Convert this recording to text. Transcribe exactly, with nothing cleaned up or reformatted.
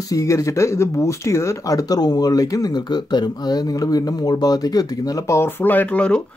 സ്വീകരിച്ചിട്ട് ഇത് ബൂസ്റ്റ് ചെയ്ത് അടുത്ത റൂമുകളിലേക്കും നിങ്ങൾക്ക് തരും. അതായത് നിങ്ങളുടെ വീടിന്റെ മുകൾ ഭാഗത്തേക്ക് എത്തിക്കും. നല്ല പവർഫുൾ ആയിട്ടുള്ളൊരു.